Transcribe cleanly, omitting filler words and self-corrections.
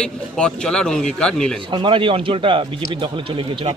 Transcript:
পথ চলার অঙ্গীকার নিলেন। শালমারা যে অঞ্চলটা বিজেপির দখলে চলে গিয়েছিল।